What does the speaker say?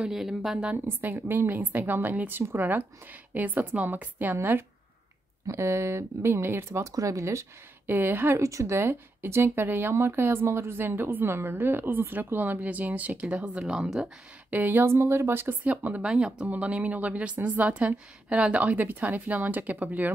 Söyleyelim, benimle Instagram'dan iletişim kurarak satın almak isteyenler benimle irtibat kurabilir. Her üçü de Cenk ve Reyyan marka yazmalar üzerinde uzun ömürlü, uzun süre kullanabileceğiniz şekilde hazırlandı. Yazmaları başkası yapmadı, ben yaptım, bundan emin olabilirsiniz. Zaten herhalde ayda bir tane falan ancak yapabiliyorum.